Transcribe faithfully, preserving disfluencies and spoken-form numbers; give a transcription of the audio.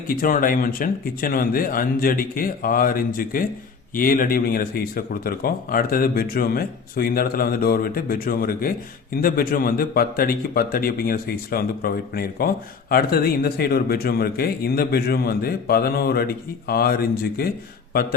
கிச்சனோட dimension, kitchen வந்து அஞ்சு அடிக்கு ஆறு இன்ச்சுக்கு ஏழு அடி அப்படிங்கிற சைஸில் கொடுத்துருக்கோம். அடுத்தது பெட்ரூமு. ஸோ இந்த இடத்துல வந்து டோர் விட்டு பெட்ரூம் இருக்குது. இந்த பெட்ரூம் வந்து பத்து அடிக்கு பத்து அடி அப்படிங்கிற சைஸில் வந்து ப்ரொவைட் பண்ணியிருக்கோம். அடுத்தது இந்த சைடு ஒரு பெட்ரூம் இருக்குது. இந்த பெட்ரூம் வந்து பதினோரு அடிக்கு ஆறு இன்ச்சுக்கு பத்து.